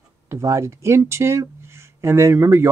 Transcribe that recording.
Divided into, and then remember you